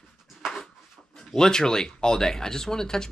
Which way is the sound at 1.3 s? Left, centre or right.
Centre.